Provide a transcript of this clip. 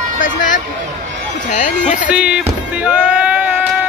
इसमें कुछ है नहीं है। फुस्सी, फुस्सी।